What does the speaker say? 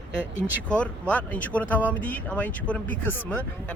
Inchicore var. Inchicore'un tamamı değil ama Inchicore'un bir kısmı yani.